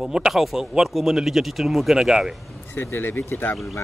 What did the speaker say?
Mu taxaw fa war ko mën a lijjanti te nu mu gën a gaawee. Séddale bi ci table.